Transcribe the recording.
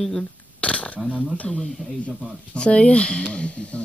And I'm not sure when to age up our So yeah.